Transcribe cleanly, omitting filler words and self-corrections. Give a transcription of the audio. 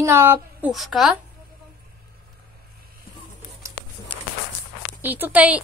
Na puszkę. I tutaj.